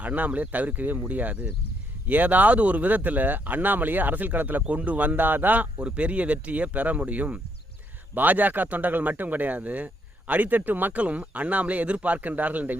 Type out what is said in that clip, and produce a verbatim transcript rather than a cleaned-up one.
அண்ணாமலையை தவிர்க்கவே முடியாது. ஏதாவது ஒரு விதத்தில் அண்ணாமலையை அரசியல் களத்தில் கொண்டு வந்தாதான் ஒரு பெரிய வெற்றியை பெற முடியும். பாஜக தொண்டர்கள் மட்டும் கிடையாது, அடித்தட்டு மக்களும் அண்ணாமலையை எதிர்பார்க்கின்றார்கள் என்ற.